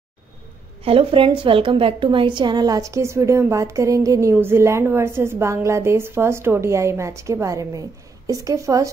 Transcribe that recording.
Hello friends, welcome back to my channel. आज की इस वीडियो में बात करेंगे New Zealand versus Bangladesh first ODI match के बारे में। इसके फर्स्ट